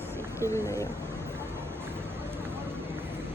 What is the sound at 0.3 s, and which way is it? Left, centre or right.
Speech, centre.